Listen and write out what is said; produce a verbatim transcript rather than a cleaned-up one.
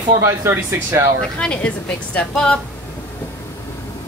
Four by thirty-six shower. That kind of is a big step up.